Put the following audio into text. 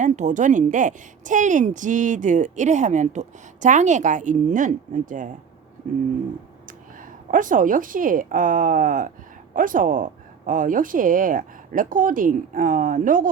도전인데 challenged 이래 하면 장애가 있는 이제 also 역시 recording.